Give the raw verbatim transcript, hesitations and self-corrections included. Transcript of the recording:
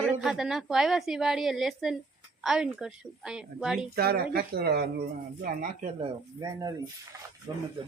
આપણે ખાતર નાખવા આવ્યા છીએ વાડીએ, લેસન આવીને કરશું અહીંયા વાડી. તારા ખાતર જો આ નાખે એટલે ગ્રાઇનરી ગમે તે.